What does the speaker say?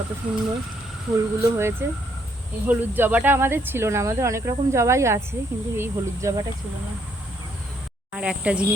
কত সুন্দর ফুলগুলো হয়েছে। এই হলুদ জবাটা আমাদের ছিল না, আমাদের অনেক রকম জবাই আছে, কিন্তু এই হলুদ জবাটা ছিল না। আর একটা জিনিস।